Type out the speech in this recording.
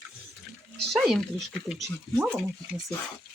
Ще їм трішки товчи. Мало ми тут насип.